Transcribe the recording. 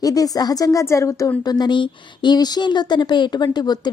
ఇది సహజంగా జరుగుతూ ఉంటుందని, ఈ విషయంలో తనపై ఎటువంటి ఒత్తిడి